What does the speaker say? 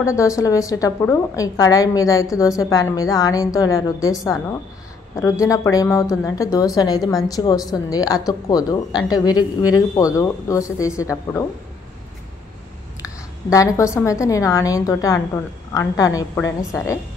కూడా దోశలు వేసేటప్పుడు ఈ కడాయి మీద అయితే దోశ ప్యాన్ మీద ఆనియన్తో ఇలా రుద్దేస్తాను. రుద్దినప్పుడు ఏమవుతుందంటే దోశ అనేది మంచిగా వస్తుంది, అతుక్కోదు, అంటే విరిగిపోదు దోశ తీసేటప్పుడు. దానికోసం అయితే నేను ఆనియన్ తోటి అంటాను ఎప్పుడైనా సరే.